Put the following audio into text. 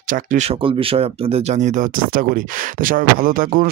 চাকরির সকল বিষয় আপনাদের জানিয়ে দেওয়ার চেষ্টা করি। তো সবাই ভালো থাকুন।